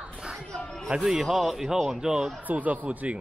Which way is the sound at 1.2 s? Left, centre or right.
Centre.